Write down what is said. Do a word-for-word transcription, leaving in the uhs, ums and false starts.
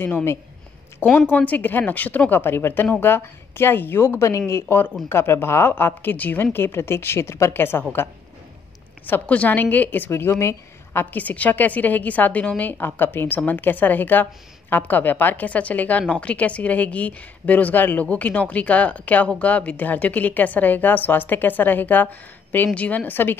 दिनों में कौन कौन से ग्रह नक्षत्रों का परिवर्तन होगा, क्या योग बनेंगे और उनका प्रभाव आपके जीवन के प्रत्येक क्षेत्र पर कैसा होगा, सब कुछ जानेंगे इस वीडियो में। आपकी शिक्षा कैसी रहेगी सात दिनों में, आपका प्रेम संबंध कैसा रहेगा, आपका व्यापार कैसा चलेगा, नौकरी कैसी रहेगी, बेरोजगार लोगों की नौकरी का क्या होगा, विद्यार्थियों के लिए कैसा रहेगा, स्वास्थ्य कैसा रहेगा, प्रेम जीवन, सभी।